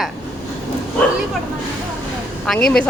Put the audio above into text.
அங்கேயும் போய்.